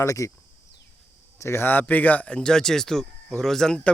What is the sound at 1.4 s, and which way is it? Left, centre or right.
Speech, left.